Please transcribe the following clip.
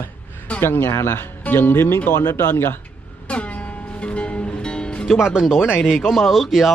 Căn nhà nè, dừng thêm miếng tôn ở trên kìa. Chú ba từng tuổi này thì có mơ ước gì không?